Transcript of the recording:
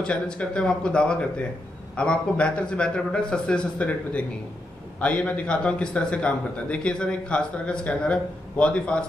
Challenge करते हैं, हम आपको दावा करते हैं, हम आपको बेहतर से बेहतर प्रोडक्ट सस्ते से सस्ते रेट पे देंगे। आइए मैं दिखाता हूँ किस तरह से काम करता है। देखिए सर, एक खास तरह का स्कैनर है, बहुत ही फास्ट।